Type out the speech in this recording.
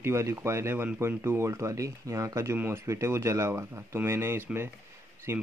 वाली कॉइल है 1.2 वोल्ट वाली, यहाँ का जो मॉसफेट है वो जला हुआ था, तो मैंने इसमें।